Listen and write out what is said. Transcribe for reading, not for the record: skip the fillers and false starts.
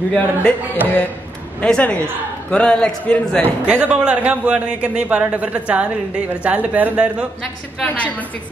Video അവിടെ ഉണ്ട്. Anyway നൈസാണ് ഗൈസ്, കുറെ നല്ല എക്സ്പീരിയൻസ് ആയി ഗൈസ്. അപ്പോൾ നമ്മൾ ഇറങ്ങാൻ പോവാണ്. നിങ്ങൾക്ക് എന്തെങ്കിലും പറയണ്ട? ഇവരുടെ ചാനൽ ഉണ്ട്. ഇവരുടെ ചാനലിന്റെ പേരെന്തായിരുന്നു? നക്ഷത്ര 916.